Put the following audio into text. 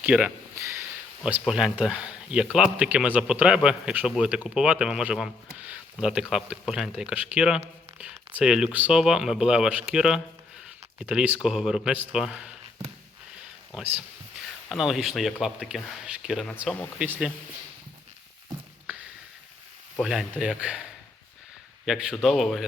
Шкіри. Ось погляньте, є клаптики, ми за потреби. Якщо будете купувати, ми можемо вам дати клаптик. Погляньте, яка шкіра. Це є люксова меблева шкіра італійського виробництва. Ось. Аналогічно є клаптики шкіри на цьому кріслі. Погляньте, як чудово виглядає.